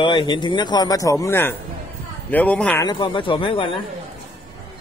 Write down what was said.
เห็นถึงนครปฐมน่ะ เดี๋ยวผมหานครปฐมให้ก่อนนะ